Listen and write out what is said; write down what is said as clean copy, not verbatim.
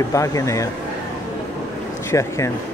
Your bag in here. Check in.